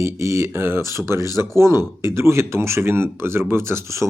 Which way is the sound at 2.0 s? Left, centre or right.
Right.